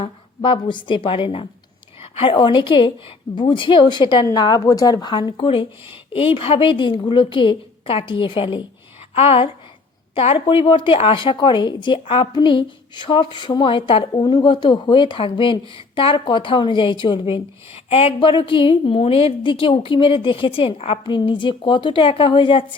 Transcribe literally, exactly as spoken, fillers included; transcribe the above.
বা বুঝতে পারে না। আর অনেকে বুঝেও সেটা না বোঝার ভান করে এইভাবেই দিনগুলোকে কাটিয়ে ফেলে, আর তার পরিবর্তে আশা করে যে আপনি সব সময় তার অনুগত হয়ে থাকবেন, তার কথা অনুযায়ী চলবেন। একবারও কি মনের দিকে উঁকি মেরে দেখেছেন আপনি নিজে কতটা একা হয়ে যাচ্ছেন?